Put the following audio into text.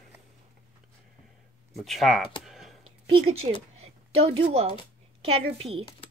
Machop. Pikachu. Doduo. Caterpie.